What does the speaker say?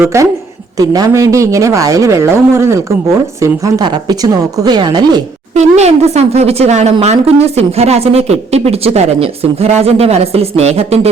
കുറുക്കൻ തിന്നാൻ വേണ്ടി ഇങ്ങനെ വായിൽ വെള്ളവും മൂറി നിൽക്കുമ്പോൾ സിംഹം തറപ്പിച്ചു നോക്കുകയാണല്ലേ. പിന്നെ എന്ത് സംഭവിച്ചു കാണും? മാൻകുഞ്ഞ് സിംഹരാജനെ കെട്ടിപ്പിടിച്ചു കരഞ്ഞു. സിംഹരാജന്റെ മനസ്സിൽ സ്നേഹത്തിന്റെ